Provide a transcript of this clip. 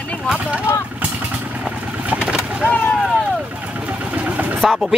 Sao